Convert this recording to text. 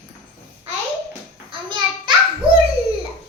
आई, आम्ही आता गुल.